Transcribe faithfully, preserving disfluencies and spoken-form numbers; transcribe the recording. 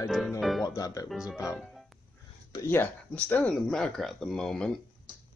I don't know what that bit was about. But yeah, I'm still in America at the moment.